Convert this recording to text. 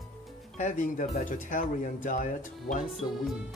Having the vegetarian diet once a week.